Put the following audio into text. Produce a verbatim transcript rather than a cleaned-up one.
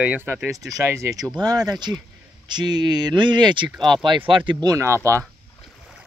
Insta trei sute șaizeci, bă, dar ce, ce nu-i rece apa, e foarte bună apa.